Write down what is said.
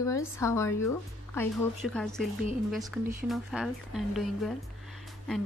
Viewers, how are you? I hope you guys will be in best condition of health and doing well. And